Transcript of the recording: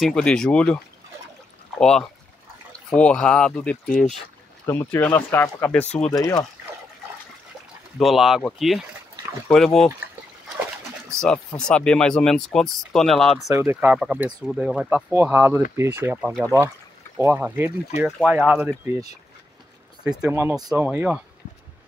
5 de julho, ó, forrado de peixe. Estamos tirando as carpas cabeçudas aí, ó, do lago aqui. Depois eu vou saber mais ou menos quantas toneladas saiu de carpa cabeçuda aí. Vai estar forrado de peixe aí, rapaziada, ó. Ó, a rede inteira coaiada de peixe. Pra vocês terem uma noção aí, ó.